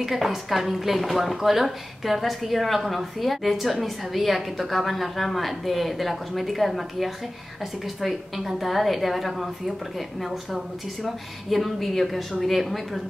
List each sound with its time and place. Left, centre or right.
0.0 s a woman's voice: centre